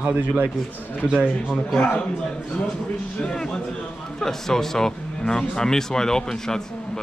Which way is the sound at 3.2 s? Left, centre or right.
Centre.